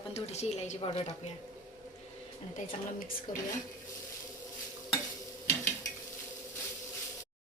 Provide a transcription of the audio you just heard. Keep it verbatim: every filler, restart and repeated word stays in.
आपण थोडीशी इलायची पावडर टाकूया आणि ते चांगलं मिक्स करूया.